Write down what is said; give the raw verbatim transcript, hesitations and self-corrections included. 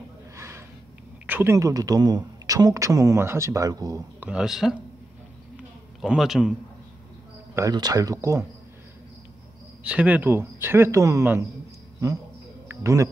초딩들도 너무 초목초목만 하지 말고, 알았어? 엄마 좀 말도 잘 듣고 세배도 세뱃돈만, 응? 눈에.